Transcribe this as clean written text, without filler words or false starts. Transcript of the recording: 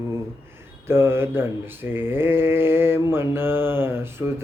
તદંશે મન.